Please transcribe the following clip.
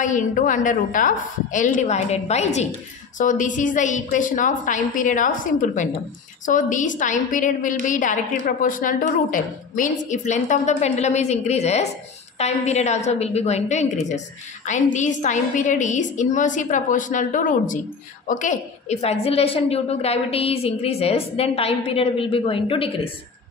Into under root of L divided by G. So this is the equation of time period of simple pendulum. So this time period will be directly proportional to root L. Means if length of the pendulum is increases, time period also will be going to increases. And this time period is inversely proportional to root G. Okay, if acceleration due to gravity is increases, then time period will be going to decrease.